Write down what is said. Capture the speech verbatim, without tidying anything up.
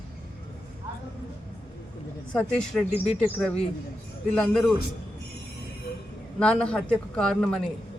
Satish Reddy, BTech Ravi వీళ్ళందరూ నాన్న హత్యకు కారణమని.